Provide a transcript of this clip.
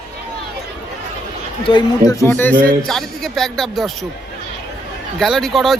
তো এই মুহূর্তে শটে এসে চারিদিকে প্যাকড আপ দর্শক, গ্যালারি করা হয়েছে।